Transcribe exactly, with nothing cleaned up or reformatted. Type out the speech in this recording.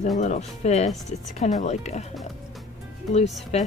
The little fist, it's kind of like a loose fist.